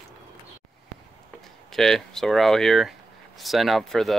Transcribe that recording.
Okay, so we're out here setting up for the